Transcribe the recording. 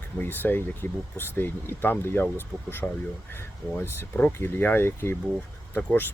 Мойсей, який був в пустині, і там диявол спокушав його. Ось пророк Ілля, який був, також.